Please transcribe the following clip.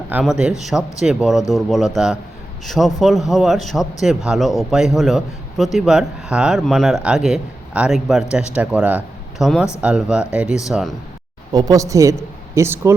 আমাদের সবচেয়ে বড় দুর্বলতা। সফল হওয়ার সবচেয়ে ভালো উপায় হলো প্রতিবার হার মানার আগে আরেকবার চেষ্টা করা। Thomas Alva Edison. উপস্থিত স্কুল।